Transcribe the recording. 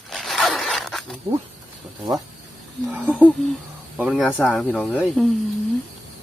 โอ้ยสวยจังวะ ว่ามันงาสร้างพี่น้องเอ้ย